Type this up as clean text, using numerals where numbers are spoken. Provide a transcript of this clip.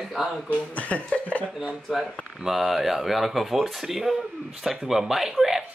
Aangekomen in Antwerpen. Maar ja, we gaan nog wel voortstreamen. Straks nog wat Minecraft.